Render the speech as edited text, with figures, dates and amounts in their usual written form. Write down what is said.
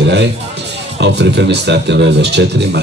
Raj, a u pripremi startni broj 24.